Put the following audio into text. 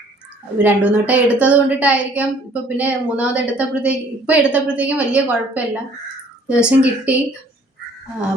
രണ്ടു മൂന്ന് വട്ടം എടുത്തത് കൊണ്ടിട്ടായിരിക്കാം ഇപ്പം പിന്നെ മൂന്നാമത് എടുത്തപ്പോഴത്തേക്ക്, ഇപ്പം എടുത്തപ്പോഴത്തേക്കും വലിയ കുഴപ്പമില്ല, അത്യാവശ്യം കിട്ടി.